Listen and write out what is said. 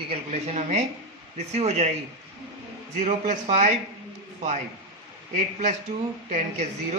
Calculation हमें receive हो जाएगी। 0 + 5 5, 8 + 2 10 के 0।